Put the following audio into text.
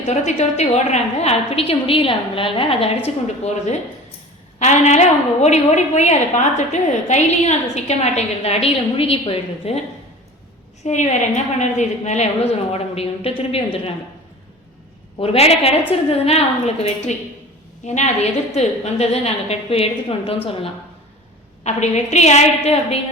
துரத்தி துரத்தி ஓடுறாங்க. அதை பிடிக்க முடியல அவங்களால, அதை அடித்து கொண்டு போகிறது. அதனால் அவங்க ஓடி ஓடி போய் அதை பார்த்துட்டு கையிலையும் அது சிக்க மாட்டேங்கிறது, அடியில் முழுகி போயிடுறது. சரி, வேறு என்ன பண்ணுறது, இதுக்கு மேலே எவ்வளோ தூரம் ஓட முடியும்ன்ட்டு திரும்பி வந்துடுறாங்க. ஒரு வேளை கிடச்சிருந்ததுன்னா அவங்களுக்கு வெற்றி. ஏன்னா அது எதிர்த்து வந்தது, நாங்கள் கட்டு எடுத்துகிட்டு வந்துட்டோம்னு சொல்லலாம். அப்படி வெற்றி ஆயிடுத்து அப்படின்னு.